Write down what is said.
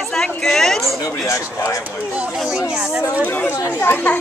Is that good? Nobody actually has one.